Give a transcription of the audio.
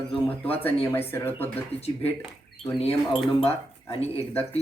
जो महत्त्वाचा नियम आहे सरळ पद्धतीची भेट, तो नियम अवलंबा आणि एकदा.